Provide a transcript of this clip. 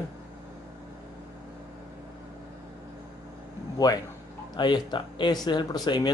Bueno, ahí está. Ese es el procedimiento.